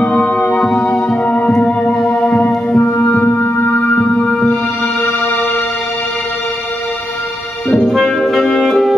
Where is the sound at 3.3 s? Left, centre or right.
Left.